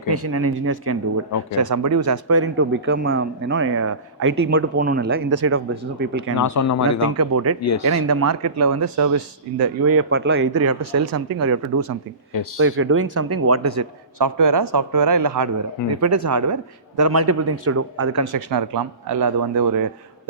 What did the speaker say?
Technician and engineers can do it. So somebody who's aspiring to become IT மட்டும் போகணும்னு இல்லை, இந்த side of business people can நான் சொன்ன மாதிரி தான். Think about it. ஏன்னா இந்த மார்க்கெட்டில் வந்து சர்வீஸ், இந்த யூஏஇ பார்ட்டில் either you have to sell something or you have to do something. So if you doing something, what is it? சாஃப்ட்வேரா இல்லை ஹார்ட்வேரா? If it is hardware, there are multiple things to do. அது கன்ஸ்ட்ரக்ஷனாக இருக்கலாம், இல்லை அது வந்து ஒரு